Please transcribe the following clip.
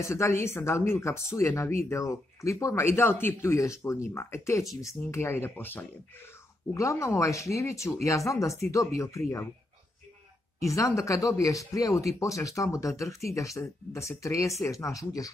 Se da li je istina da li Milka psuje na video klipovima i da li ti pljuješ po njima. E te ću im snimke ja i da pošaljem. Uglavnom, ovaj Šljiviću, ja znam da si ti dobio prijavu. I znam da kad dobiješ prijavu ti počneš tamo da drhti, da se treseš, znaš, uđeš.